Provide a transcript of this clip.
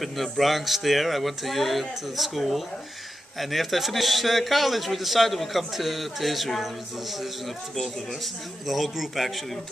In the Bronx there, I went to school. And after I finished college, we decided we'd come to Israel. It was the decision of both of us, the whole group actually.